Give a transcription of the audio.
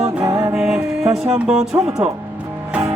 안에. 다시 한번 처음부터.